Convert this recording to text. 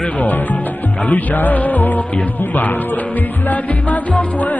Alfredo, Calucha y el Puma. Mis lágrimas no.